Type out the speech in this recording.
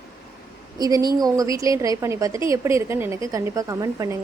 இதை நீங்கள் உங்கள் வீட்லேயும் ட்ரை பண்ணி பார்த்துட்டு எப்படி இருக்குன்னு எனக்கு கண்டிப்பாக கமெண்ட் பண்ணுங்கள்.